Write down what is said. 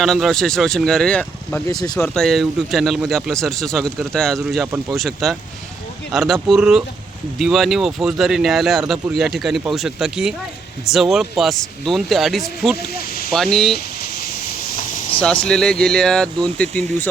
आनंदराव शेषराव शिनगारे, भाग्यशेष वार्ता या यूट्यूब चॅनलमध्ये आपलं सहर्ष स्वागत करत आहे. आज रोजी आपण पाहू शकता, अर्धापूर दिवाणी व फौजदारी न्यायालय अर्धापूर या ठिकाणी पाहू शकता की जवळपास 2 ते 2.5 फूट पाणी साचलेले गेल्या 2 ते 3 दिवसा.